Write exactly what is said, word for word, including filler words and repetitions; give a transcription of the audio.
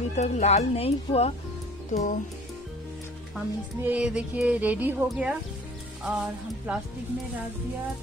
अभी तक लाल नहीं हुआ तो हम इसलिए ये देखिए रेडी हो गया और हम प्लास्टिक में रख दिया।